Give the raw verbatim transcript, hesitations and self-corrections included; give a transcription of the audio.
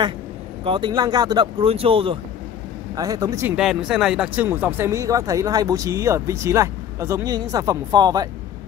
Có tính năng ga tự động cruise control rồi. Đấy, hệ thống chỉnh đèn của xe này đặc trưng của dòng xe Mỹ, các bác thấy nó hay bố trí ở vị trí này, nó giống như những sản phẩm của Ford vậy.